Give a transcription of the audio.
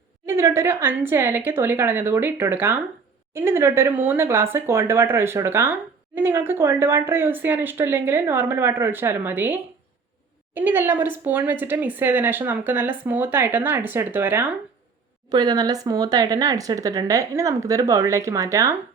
ഇനി ഇതിലോട്ടൊരു 5 ഏലക്ക തൊലി കളഞ്ഞത് കൂടി ഇട്ട് കൊടുക്കാം. ഇനി ഇതിലോട്ടൊരു 3 glass called water ഒഴിച്ചു കൊടുക്കാം. ഇനി നിങ്ങൾക്ക് called water use ചെയ്യാൻ ഇഷ്ടമില്ലെങ്കിൽ നോർമൽ വാട്ടർ ഒഴിച്ചാലും മതി. ഇനി ഇതെല്ലാം ഒരു സ്പൂൺ വെച്ചിട്ട് മിക്സ് ചെയ്തതിന് ശേഷം നമുക്ക് നല്ല സ്മൂത്തായിട്ടൊന്ന് അടിച്ചെടുത്ത് വരാം. ഇപ്പോൾ ഇത് നല്ല സ്മൂത്തായിട്ട് തന്നെ അടിച്ചെടുത്തിട്ടുണ്ട്. ഇനി നമുക്കിതൊരു ബൗളിലേക്ക് മാറ്റാം.